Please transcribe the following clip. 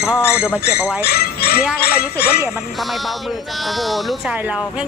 พ่อเดี๋ยวมาเก็บเอาไว้ เนี่ยทำไมรู้สึกว่าเหรียญมันทำไมเบามือจังโอ้โหลูกชายเรา